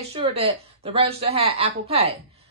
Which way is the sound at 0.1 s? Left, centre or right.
Right.